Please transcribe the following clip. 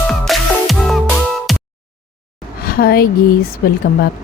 Hi guys, welcome back.